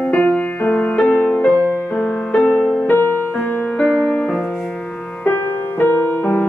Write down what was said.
(no speech)